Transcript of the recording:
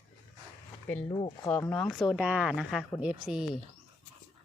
เป็นลูกของน้องโซดานะคะ คุณ FC